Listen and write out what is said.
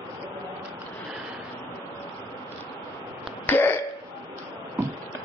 કે.